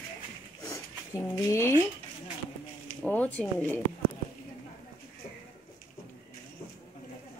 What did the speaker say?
চিংড়ি, ও চিংড়ি।